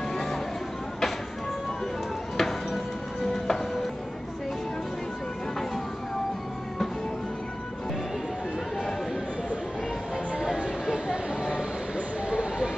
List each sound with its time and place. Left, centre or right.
0.1 s vehicle: centre
2.3 s music: centre
12.3 s a sound: centre